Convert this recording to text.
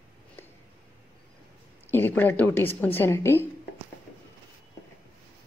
ఇది కూడా 2 టీ స్పూన్సేనండి.